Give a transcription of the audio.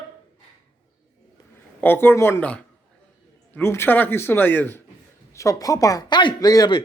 অকর্মণ্যা, রূপ ছাড়া কিছু নাই এর, সব ফাঁপা। আই লেগে যাবে।